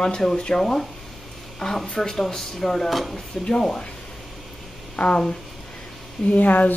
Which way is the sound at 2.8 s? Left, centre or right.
Centre.